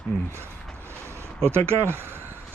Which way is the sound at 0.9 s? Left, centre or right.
Right.